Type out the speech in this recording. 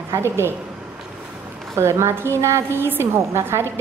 นะคะเด็กๆ เปิดมาที่หน้าที่ 26 นะคะเ